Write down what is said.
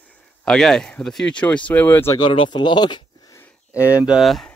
Okay, with a few choice swear words, I got it off the log, and